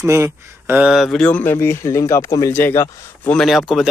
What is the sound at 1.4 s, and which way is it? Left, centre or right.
Speech, left.